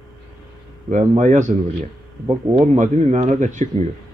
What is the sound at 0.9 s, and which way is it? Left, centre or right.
A man's voice, right.